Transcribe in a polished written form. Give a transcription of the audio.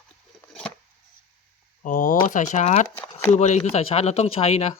อ๋อสายชาร์จ คือประเด็นคือสายชาร์จเราต้องใช้นะ